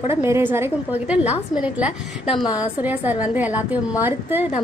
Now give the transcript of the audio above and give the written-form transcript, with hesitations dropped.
கூட மேரேஜ் வரைக்கும் போய்கிட்டு லாஸ்ட் மினிட்ல நம்ம சூர்யா சார் வந்து எல்லாத்தையும் மறுத்து.